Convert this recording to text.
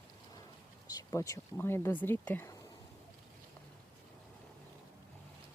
Ще бачу, має дозріти.